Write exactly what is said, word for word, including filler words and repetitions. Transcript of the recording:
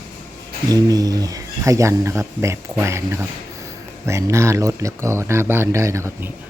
นี่มีผ้ายันนะครับ แบบแขวนนะครับ แขวนหน้ารถแล้วก็หน้าบ้านได้นะครับนี่